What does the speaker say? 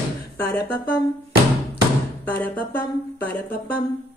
Para papam, para papam, para papam.